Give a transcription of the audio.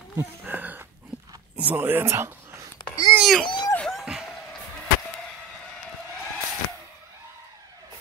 So, jetzt.